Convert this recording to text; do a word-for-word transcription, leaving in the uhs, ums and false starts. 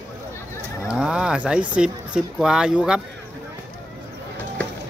อ่าใส่สิบสิบกว่าอยู่ครับ